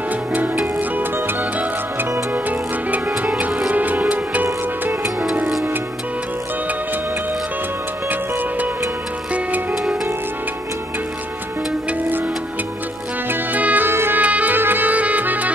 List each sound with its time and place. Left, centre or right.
0.1 s music: right
2.0 s music: right
2.3 s music: right
8.1 s music: right
13.3 s music: right
14.2 s music: right